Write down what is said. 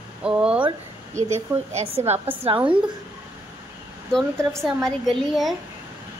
और ये देखो ऐसे वापस राउंड, दोनों तरफ से हमारी गली है।